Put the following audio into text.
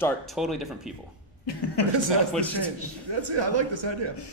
Start totally different people. That's the change. That's it. I like this idea.